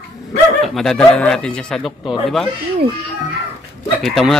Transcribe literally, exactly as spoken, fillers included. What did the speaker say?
Madadala na natin siya sa doktor, di ba? Nakita mo na.